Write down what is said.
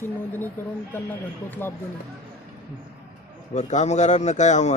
नोंदणी करून त्यांना घरपोच लाभ देणे. बरं, कामगारांना काय आव्हान?